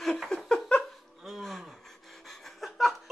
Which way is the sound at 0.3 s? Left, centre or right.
Centre.